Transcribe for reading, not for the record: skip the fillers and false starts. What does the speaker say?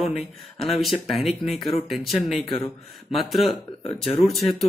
નહીં, આના વિશે પેનિક નહીં કરો, ટેન્શન નહીં કરો. માત્ર જરૂર છે તો.